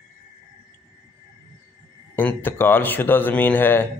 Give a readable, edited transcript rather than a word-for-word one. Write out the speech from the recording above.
इंतकाल शुदा ज़मीन है।